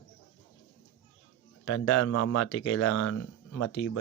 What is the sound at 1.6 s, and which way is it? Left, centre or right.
Speech, left.